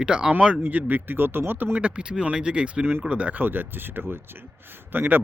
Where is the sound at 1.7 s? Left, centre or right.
Centre.